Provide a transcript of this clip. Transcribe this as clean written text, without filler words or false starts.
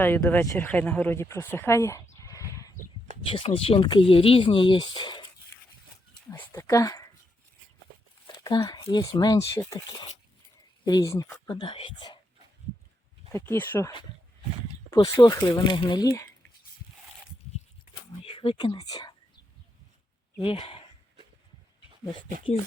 До вечора хай на городі просихає. Чесничинки є різні, є ось така, така, є менші такі, різні попадаються. Такі, що посохли, вони гнилі, тому їх викинуть. Є ось такі.